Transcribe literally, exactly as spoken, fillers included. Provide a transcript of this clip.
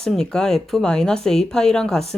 같습니까? 에프 마이너스 A 파이랑 같습니까?